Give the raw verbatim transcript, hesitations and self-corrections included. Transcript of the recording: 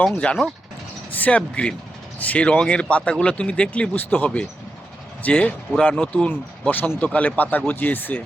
রং জানো? Sap green. সেই রঙের পাতাগুলো তুমি দেখলেই বুঝতে হবে যে ওরা নতুন বসন্তকালে পাতা গজিয়েছে।